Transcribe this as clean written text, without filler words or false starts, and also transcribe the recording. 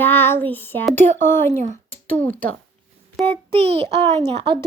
Гралися. Де Аня? Тут. Не ти, Аня, а.